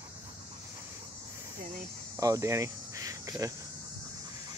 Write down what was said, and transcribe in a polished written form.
Danny. Oh, Danny. Okay.